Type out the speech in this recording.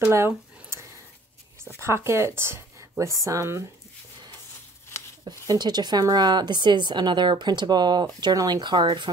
below. There's a pocket with some vintage ephemera. This is another printable journaling card from